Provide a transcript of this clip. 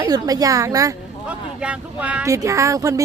อึดไม่อยากนะ ก็กรีดยางทุกวัน กรีดยางเพิ่น